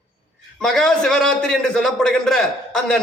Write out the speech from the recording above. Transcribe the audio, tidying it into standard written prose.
மகா சிவராத்திரி என்று சொல்லப்படுகின்ற அந்த.